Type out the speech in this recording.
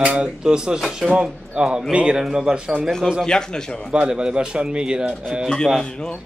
دوستا شما آها می‌گیرن، اونا برشان میندازن. یخ نشود. بله، برشان می‌گیرن. بگیرن اینو.